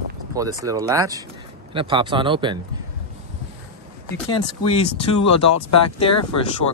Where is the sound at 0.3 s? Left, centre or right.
Centre.